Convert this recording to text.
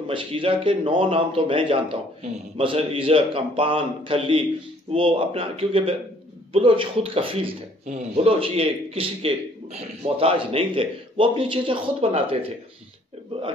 मशकीज़ा के 9 नाम तो मैं जानता हूँ, मसलन ईज़ा, कंपान, खल्ली, वो अपना, क्योंकि बलोच खुद कफील थे, बलोच ये किसी के मोहताज नहीं थे, वो अपनी चीज़ें खुद बनाते थे।